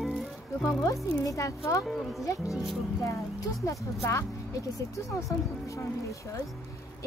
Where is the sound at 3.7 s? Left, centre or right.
Left.